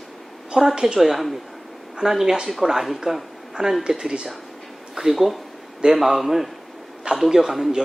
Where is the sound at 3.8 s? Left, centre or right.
Right.